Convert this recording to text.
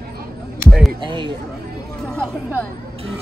8. 8.